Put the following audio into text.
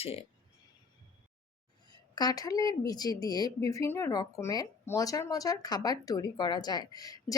কাঁঠালের বিচি দিয়ে বিভিন্ন রকমের মজার মজার খাবার তৈরি করা যায়।